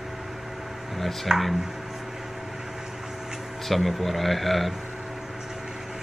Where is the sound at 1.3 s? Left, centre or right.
Centre.